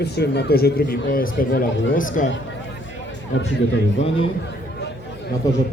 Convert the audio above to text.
Pierwszym, na torze drugim OSP Wola Wołowska. O przygotowywanie. Na torze